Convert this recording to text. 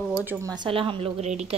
वो जो मसाला हम लोग रेडी कर।